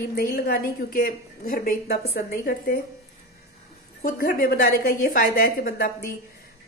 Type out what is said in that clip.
नहीं लगानी क्योंकि घर में इतना पसंद नहीं करते। खुद घर में बनाने का ये फायदा है कि बंदा अपनी।